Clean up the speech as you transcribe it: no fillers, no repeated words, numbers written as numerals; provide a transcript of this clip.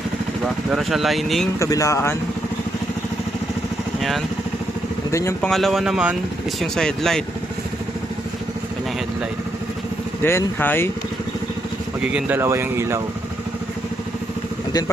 Diba? Meron siya lining, kabilaan. Ayan. And then yung pangalawa naman is yung sa headlight. Kanyang headlight. Then high, magiging dalawa yung ilaw. And then